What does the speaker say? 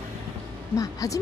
まあ、初